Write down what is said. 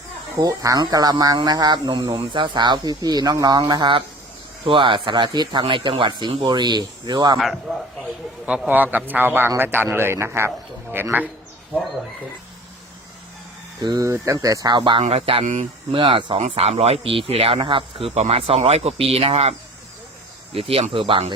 คุถังกระมังนะครับ หนุ่มๆสาวๆพี่ๆน้องๆนะครับ ทั่วสารทิศทางในจังหวัดสิงห์บุรี หรือว่า พอๆกับชาวบางระจันเลยนะครับ เห็นไหม คือตั้งแต่ชาวบางระจันเมื่อ200-300 ปีที่แล้วนะครับ คือประมาณ200กว่าปีนะครับ อยู่ที่อำเภอบางระ